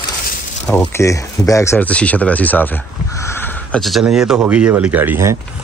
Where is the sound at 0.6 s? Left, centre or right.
Centre.